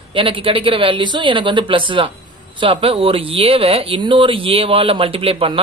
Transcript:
எனக்கு கிடைக்கிற வேல்யூஸும் எனக்கு வந்து பிளஸ் தான். ஸோ அப்ப ஒரு ஏவை இன்னொரு ஏவால மல்டிப்ளை பண்ணா.